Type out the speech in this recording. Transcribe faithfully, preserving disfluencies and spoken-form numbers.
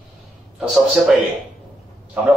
तो सबसे पहले हम लोग।